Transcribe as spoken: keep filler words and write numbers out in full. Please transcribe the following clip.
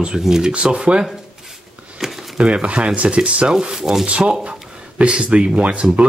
With music software. Then we have the handset itself on top. This is the white and blue.